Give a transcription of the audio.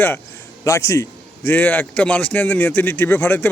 রাখছি যে একটা মানুষ নিয়ে নিয়ে তিনি টিপে ফাটাইতে।